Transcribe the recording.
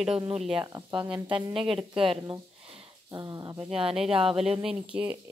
ഇടൊന്നുമില്ല. അപ്പോൾ അങ്ങനെ തന്നെ കിടക്കുമായിരുന്നു. അപ്പോൾ ഞാൻ രാവിലെ ഒന്നും എനിക്ക്.